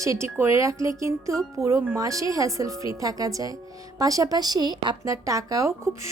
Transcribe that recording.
সেটি করে রাখলে কিন্তু পুরো মাসে হ্যাসেল ফ্রি থাকা যায়, পাশাপাশি আপনার টাকাও খুব।